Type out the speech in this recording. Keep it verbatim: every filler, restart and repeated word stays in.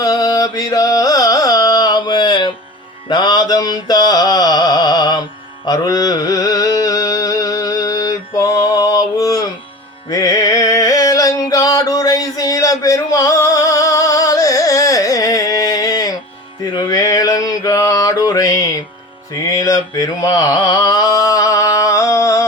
நாதம் தாம் அருள் பாவும் வேலங்காடுரை சீல பெருமாளே, திருவேலங்காடுரை சீல பெருமாளே.